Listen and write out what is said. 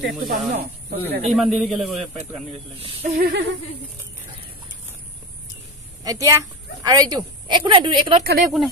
ইমান দেৰি কেলে পেট কান্দি গৈছিলে। এতিয়া আৰু এইটো একো নাই, একেলত খালে একো নাই।